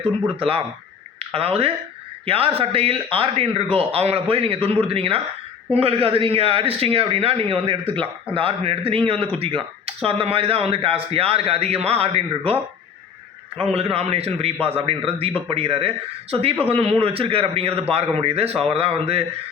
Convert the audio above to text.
துன்புறுத்தலாம். அதாவது யார் சட்டையில் ஆர்டின் இருக்கோ அவங்கள போய் நீங்கள் துன்புறுத்துனீங்கன்னா உங்களுக்கு அது நீங்கள் அடிச்சிட்டிங்க அப்படின்னா நீங்கள் வந்து எடுத்துக்கலாம். அந்த ஆர்டின் எடுத்து நீங்கள் வந்து குத்திக்கலாம். ஸோ அந்த மாதிரி தான் வந்து டாஸ்க். யாருக்கு அதிகமாக ஆர்டின் இருக்கோ அவங்களுக்கு nomination free pass அப்படின்றது தீபக் படிக்கிறாரு. ஸோ தீபக் வந்து 3 வச்சிருக்காரு அப்படிங்கிறது பார்க்க முடியுது. ஸோ அவர் தான் வந்து